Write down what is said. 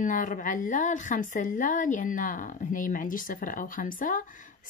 4 لا، 5 لا، لأن هنايا ما عنديش 0 أو 5.